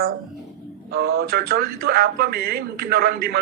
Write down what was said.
Oh, cocol itu apa, Mi? Mungkin orang di